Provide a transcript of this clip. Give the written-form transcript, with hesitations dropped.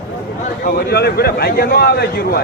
આ વરિયાળી ઘોડે ભાગ્ય ન આવે જીરું.